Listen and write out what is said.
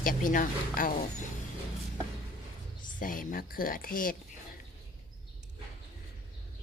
จ้ะพี่น้องเอา ใส่มะเขือเทศ